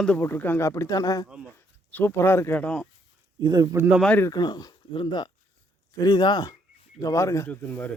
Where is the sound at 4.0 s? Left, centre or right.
Centre.